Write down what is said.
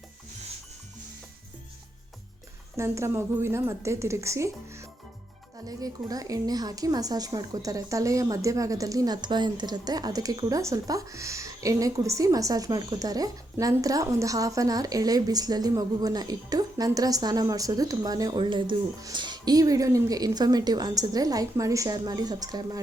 ನಂತರ ಮಗುವಿನ ಮತ್ತೆ ತಿರುಗಿಸಿ ತಲೆಗೆ ಕೂಡ ಎಣ್ಣೆ ಹಾಕಿ ಮಸಾಜ್ ಮಾಡ್ಕೋತಾರೆ. ತಲೆಯ ಮಧ್ಯಭಾಗದಲ್ಲಿ ನತ್ವ ಅಂತಿರುತ್ತೆ, ಅದಕ್ಕೆ ಕೂಡ ಸ್ವಲ್ಪ ಎಣ್ಣೆ ಕುಡಿಸಿ ಮಸಾಜ್ ಮಾಡ್ಕೋತಾರೆ. ನಂತರ ಒಂದು half an hour ಎಳೆ ಬಿಸಿಲಲ್ಲಿ ಮಗುವನ್ನು ಇಟ್ಟು ನಂತರ ಸ್ನಾನ ಮಾಡಿಸೋದು ತುಂಬಾ ಒಳ್ಳೆಯದು. ಈ ವಿಡಿಯೋ ನಿಮಗೆ ಇನ್ಫಾರ್ಮೇಟಿವ್ ಅನಿಸಿದ್ರೆ ಲೈಕ್ ಮಾಡಿ, ಶೇರ್ ಮಾಡಿ, ಸಬ್ಸ್ಕ್ರೈಬ್ ಮಾಡಿ.